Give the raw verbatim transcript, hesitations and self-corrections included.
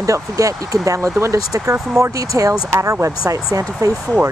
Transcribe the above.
And don't forget, you can download the window sticker for more details at our website, Santa Fe Ford.